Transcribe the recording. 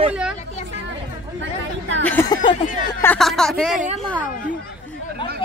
Margarita. A ver.